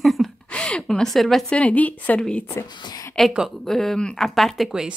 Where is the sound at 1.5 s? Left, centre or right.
Left.